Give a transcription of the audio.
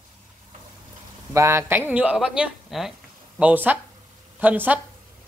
Và cánh nhựa các bác nhé. Đấy. Bầu sắt, thân sắt.